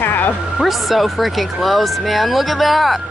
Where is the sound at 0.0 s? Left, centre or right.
Left.